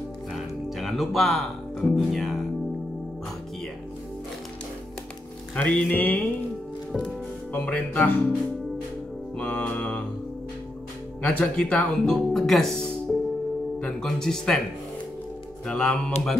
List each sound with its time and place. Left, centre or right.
0.3 s music: centre
5.6 s speech: centre
5.9 s speech: left
7.5 s speech: centre
9.4 s speech: centre
11.2 s speech: centre
15.6 s speech: centre